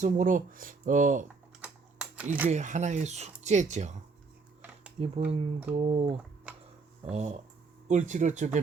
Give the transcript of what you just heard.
그러므로 이게 하나의 숙제죠. 이분도 을지로 쪽에.